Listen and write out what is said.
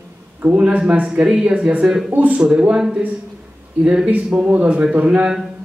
con unas mascarillas y hacer uso de guantes, y del mismo modo al retornar.